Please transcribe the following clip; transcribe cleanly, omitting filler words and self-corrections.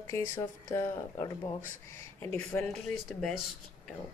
Case of the Otterbox, and Defender is the best.